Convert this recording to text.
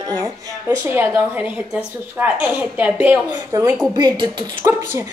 And make sure y'all go ahead and hit that subscribe and hit that bell. The link will be in the description.